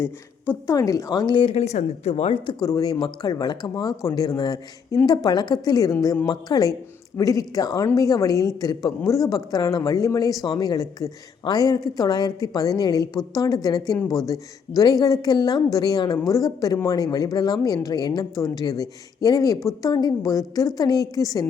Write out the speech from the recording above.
புத்தாண்டில் ஆங்கிலேயர்களை சந்தித்து வாழ்த்து கூறுவதை மக்கள் வழக்கமாக கொண்டிருந்தனர். இந்த பழக்கத்தில் இருந்து மக்களை விடுவிக்க ஆன்மீக வழியில் திருப்ப முருக பக்தரான வள்ளிமலை சுவாமிகளுக்கு 1917இல் புத்தாண்டு தினத்தின் போது துரைகளுக்கெல்லாம் துரையான முருகப்பெருமானை வழிபடலாம் என்ற எண்ணம் தோன்றியது. எனவே புத்தாண்டின் போது திருத்தணிக்கு சென்று.